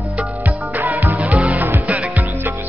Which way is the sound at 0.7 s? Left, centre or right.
Right.